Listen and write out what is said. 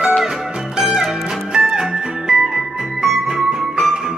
(no speech)